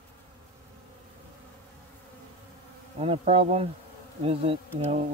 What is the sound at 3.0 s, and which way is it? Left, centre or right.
Speech, right.